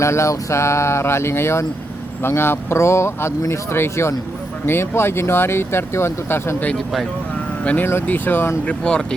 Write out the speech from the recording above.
Lalahok sa rally ngayon, mga pro-administration. Ngayon po ay January 31, 2025. Manilo Dizon reporting.